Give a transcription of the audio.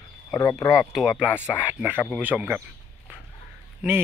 รอบๆตัวปราสาทนะครับคุณผู้ชมครับ นี่